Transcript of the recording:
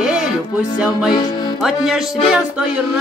Gėlių pusę maišo, atneš sviesto ir.